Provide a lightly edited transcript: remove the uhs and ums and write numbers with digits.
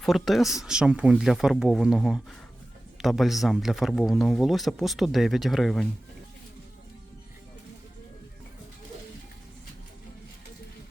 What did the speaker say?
Фортес шампунь для фарбованого та бальзам для фарбованого волосся по 109 гривень.